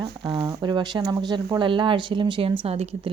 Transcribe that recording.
ഒരു പക്ഷേ നമുക്ക് ചിലപ്പോൾ എല്ലാ ആഴ്ചയിലും ചെയ്യാൻ സാധിക്കത്തില്ല.